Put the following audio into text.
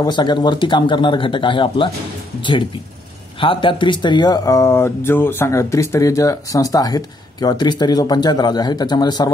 सगळ्यात वरती काम करणारा घटक आहे आपला ZP. हा त्या त्रिस्तरीय ज्या संस्था आहेत किंवा त्रिस्तरीय जो पंचायत राज आहे त्याच्यामध्ये सर्वात.